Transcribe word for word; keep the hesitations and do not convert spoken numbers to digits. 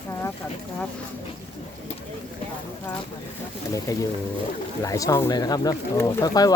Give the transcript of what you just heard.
ครับสาธุครับ สาธุครับ อันนี้ก็อยู่หลายช่องเลยนะครับเนาะโอ้ค่อยๆ